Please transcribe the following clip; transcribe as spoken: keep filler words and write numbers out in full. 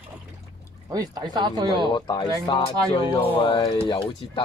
哎，大沙追喎，大沙追喎，喂，又好似得。